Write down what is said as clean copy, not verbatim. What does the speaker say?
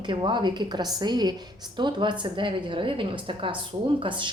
Вау, які красиві! 129 гривень. Ось така сумка з